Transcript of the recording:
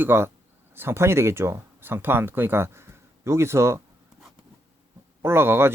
여기가 상판이 되겠죠. 상판. 그러니까 여기서 올라가 가지고.